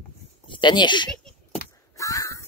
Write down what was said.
C'est ta niche.